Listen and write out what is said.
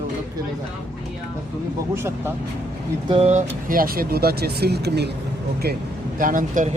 Develop केलं जातं. तर तुम्ही बघू शकता, इथं हे असे दुधाचे silk milk, okay. त्यानंतर.